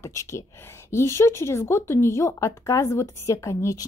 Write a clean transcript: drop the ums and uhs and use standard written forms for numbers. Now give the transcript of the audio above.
Еще через год у нее отказывают все конечности.